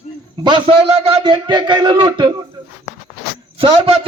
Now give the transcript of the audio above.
बसायला गादी आणि टेकायला लोट. साहेबाच्या.